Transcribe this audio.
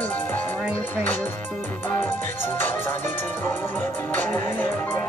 Run your fingers through the roots. Sometimes I need to roll up and ride.